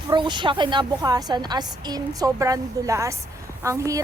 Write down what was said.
Froze siya kinabukasan, as in sobrang dulas. Ang hirap.